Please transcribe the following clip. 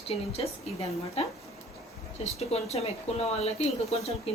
16 inches ఇది అనమాట. Chest కొంచెం ఎక్కువ ఉన్న వాళ్ళకి ఇంకా కొంచెం.